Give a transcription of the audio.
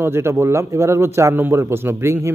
যেটা বললাম। এবার আসবো 4 নম্বরের প্রশ্ন, ব্রিং হিম।